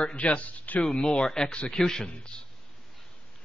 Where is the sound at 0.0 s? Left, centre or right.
Left.